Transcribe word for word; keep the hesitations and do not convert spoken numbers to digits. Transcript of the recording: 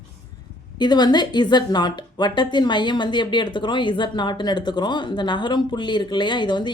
இது வந்து Z not. வட்டத்தின் மையம் வந்து எப்படி எடுத்துக்கிறோம்? இசட் நாட்டுன்னு எடுத்துக்கிறோம். இந்த நகரும் புள்ளி இருக்கு இல்லையா, இது வந்து.